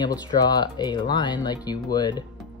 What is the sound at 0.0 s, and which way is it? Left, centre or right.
Speech, centre.